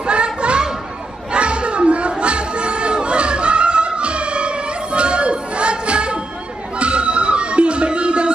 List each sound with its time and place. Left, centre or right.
0.0 s children playing: right
1.3 s music: right